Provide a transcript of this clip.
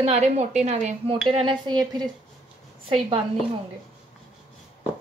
किनारे मोटे ना रहें, मोटे रहने से ये फिर सही बंद नहीं होंगे।